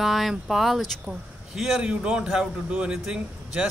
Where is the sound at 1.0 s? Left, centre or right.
Centre.